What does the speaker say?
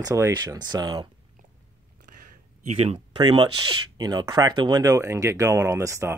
Ventilation. So you can pretty much, you know, crack the window and get going on this stuff.